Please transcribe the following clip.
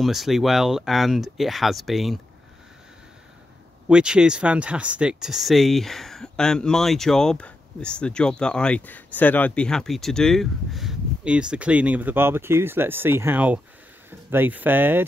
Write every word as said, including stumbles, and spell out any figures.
Enormously well, and it has been, which is fantastic to see. Um, my job, this is the job that I said I'd be happy to do, is the cleaning of the barbecues. Let's see how they fared.